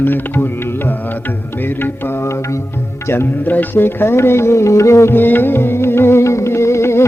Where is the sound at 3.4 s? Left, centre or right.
Left.